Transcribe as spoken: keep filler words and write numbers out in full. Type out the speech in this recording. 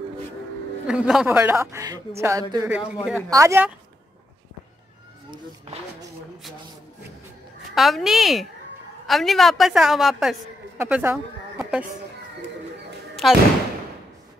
इतना बड़ा छत मिल गया। आजा अवनी, अवनी वापस आओ, वापस वापस आओ, वापस। आ।